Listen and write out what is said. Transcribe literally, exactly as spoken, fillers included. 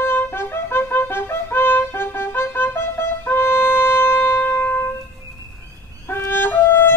(no speech)